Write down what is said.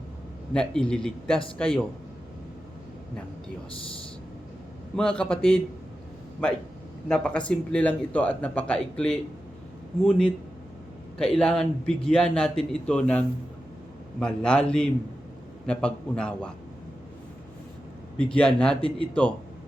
Na ililigtas kayo ng Diyos. Mga kapatid, napakasimple lang ito at napakaikli, ngunit kailangan bigyan natin ito ng malalim na pag-unawa. Bigyan natin ito.